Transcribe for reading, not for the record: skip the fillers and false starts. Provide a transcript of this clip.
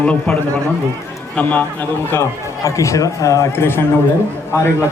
ಉಪ್ಪಾಡಂದು ಬಣ್ಣೊಂದು ನಮ್ಮ ನಗುಮುಖ ಅಖಿಲೇಶ್ ಅಣ್ಣ ಉಳ್ಳರು ಆರೆಗ್ಲ.